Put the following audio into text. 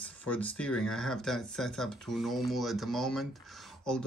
For the steering, I have that set up to normal at the moment, although